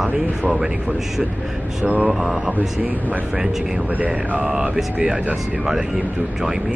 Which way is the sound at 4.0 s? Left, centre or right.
Right.